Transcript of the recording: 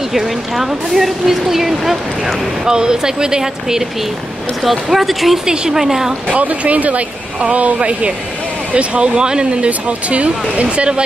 Urinetown. Have you heard of the musical Urinetown? No. Oh, it's like where they had to pay to pee. It's called. We're at the train station right now. All the trains are like all right here. There's hall 1 and then there's hall 2. Instead of